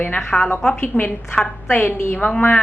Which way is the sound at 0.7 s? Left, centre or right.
Left.